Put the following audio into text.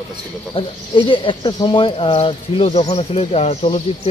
ছিল তখন। আচ্ছা, এই যে একটা সময় ছিল যখন আসলে চলচ্চিত্রে।